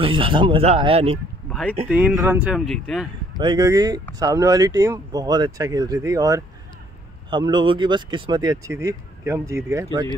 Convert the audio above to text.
ज़्यादा मज़ा आया नहीं भाई, 3 रन से हम जीते हैं भाई, क्योंकि सामने वाली टीम बहुत अच्छा खेल रही थी और हम लोगों की बस किस्मत ही अच्छी थी कि हम जीत गए।